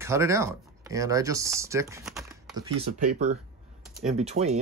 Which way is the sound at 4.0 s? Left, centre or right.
Centre.